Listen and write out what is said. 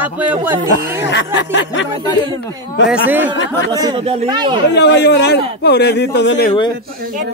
Pues sí. Pues sí. Ella va a llorar, pobrecito se le fue.